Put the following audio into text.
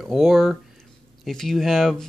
Or if you have